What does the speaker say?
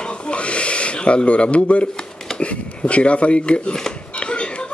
Allora, Wooper, Girafarig,